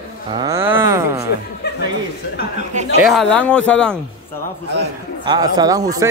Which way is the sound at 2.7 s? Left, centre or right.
Right.